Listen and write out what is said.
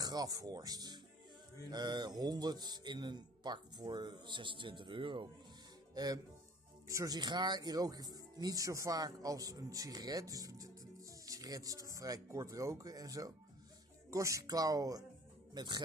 Grafhorst. 100 in een pak voor €26. Zo'n sigaar, die rook je niet zo vaak als een sigaret. Dus de sigaret is toch vrij kort roken en zo. Kost je klauwen met geld.